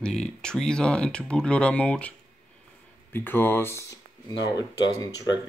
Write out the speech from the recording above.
The Tweezer into bootloader mode, because now it doesn't